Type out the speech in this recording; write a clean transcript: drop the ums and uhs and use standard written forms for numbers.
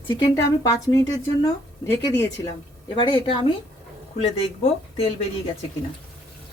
চিকেনটা আমি 5 মিনিটের জন্য ঢেকে দিয়েছিলাম। এবারে এটা আমি খুলে দেখব তেল বেরিয়ে গেছে কিনা।